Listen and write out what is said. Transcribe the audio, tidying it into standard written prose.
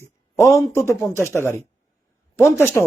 অন্তত 50টা গাড়ি, 50টা।